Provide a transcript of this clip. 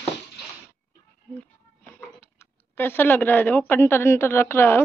कैसा लग रहा है देखो, कंटर अंटर रख रहा है।